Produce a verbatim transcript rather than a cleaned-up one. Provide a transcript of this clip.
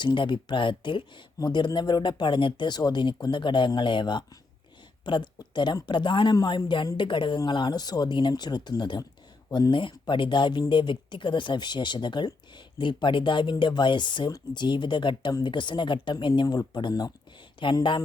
അഭിപ്രായത്തിൽ മുതിർന്നവരുടെ പഠനത്തെ സ്വാധീനിക്കുന്ന ഘടകങ്ങളേവ? ഉത്തരം: പ്രധാനമായും രണ്ട് ഘടകങ്ങളാണ് സ്വാധീനം ചെലുത്തുന്നത്. ഒന്ന്, പഠിതാവിന്റെ വ്യക്തിഗത സവിശേഷതകൾ. ഇതിൽ പഠിതാവിന്റെ വയസ്സ്, ജീവിതഘട്ടം, വികസനഘട്ടം എന്നിവ ഉൾപ്പെടുന്നു. രണ്ടാമ.